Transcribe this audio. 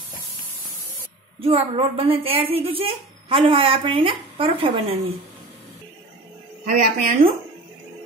જો આપણો લોટ બંધાઈને તૈયાર થઈ ગયું છે. હાલો હવે આપણે એના પરોઠા બનાવીએ. હવે આપણે આનું